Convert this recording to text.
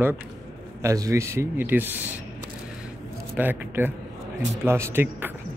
As we see, it is packed in plastic.